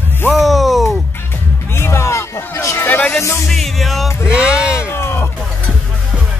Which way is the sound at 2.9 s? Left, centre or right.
Left.